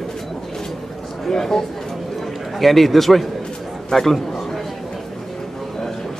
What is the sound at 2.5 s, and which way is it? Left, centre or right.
Speech, centre.